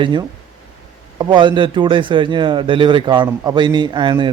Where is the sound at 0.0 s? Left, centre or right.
Centre.